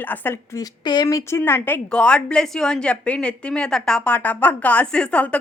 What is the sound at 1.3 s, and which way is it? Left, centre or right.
Speech, left.